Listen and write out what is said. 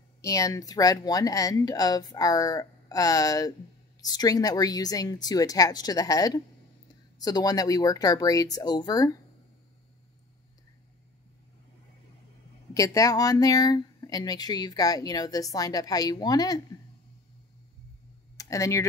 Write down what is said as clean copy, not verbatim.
And thread one end of our string that we're using to attach to the head. So the one that we worked our braids over. Get that on there and make sure you've got, this lined up how you want it. And then you're